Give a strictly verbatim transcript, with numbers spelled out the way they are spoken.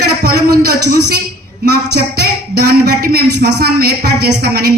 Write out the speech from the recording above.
ఎక్కడ పొలం ఉందో చూసి మాకు చెప్తే దాన్ని బట్టి మేము శ్మశానం ఏర్పాటు చేస్తామని.